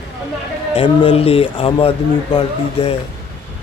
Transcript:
MLA Aam Aadmi party دا ہے۔